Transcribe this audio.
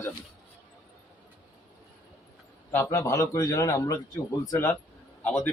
যাবে। তা আপনারা ভালো করে জানেন, আমরা কিছু হোলসেলার, আমাদের।